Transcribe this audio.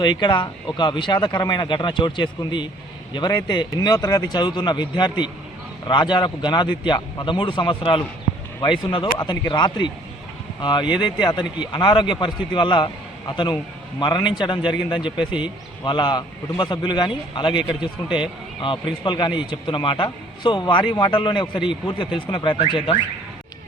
So ఇక్కడ ఒక విషాదకరమైన ఘటన చోటు చేసుకుంది. ఎవరైతే 8వ తరగతి చదువుతున్న విద్యార్థి రాజారపు గణాదిత్య 13 సంవత్సరాలు వయసున్నదో అతనికి రాత్రి ఏదైతే అతనికి అనారోగ్య పరిస్థితి వల్ల అతను మరణించడం జరిగిందని చెప్పేసి వాళ్ళ కుటుంబ సభ్యులు కానీ అలాగే ఇక్కడ చూసుకుంటే ప్రిన్సిపల్ కానీ చెప్తున్న మాట. సో వారి మాటల్లోనే ఒకసారి పూర్తిగా తెలుసుకునే ప్రయత్నం చేద్దాం.